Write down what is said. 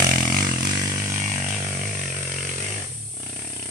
(no speech)